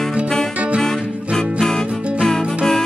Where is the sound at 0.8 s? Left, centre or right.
Centre.